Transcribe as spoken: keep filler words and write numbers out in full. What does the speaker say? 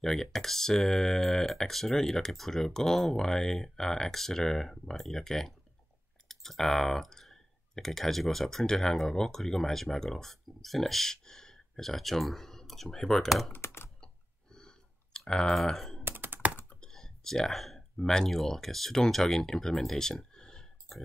여기 x x를 이렇게 부르고 y 아, x를 뭐 이렇게 아 이렇게 가지고서 프린트를 한 거고 그리고 마지막으로 finish. 그래서 좀 좀 해볼까요? 아, 자, 매뉴얼, 수동적인 implementation.